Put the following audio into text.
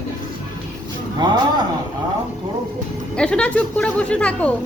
এসো না, চুপ করে বসে থাকো।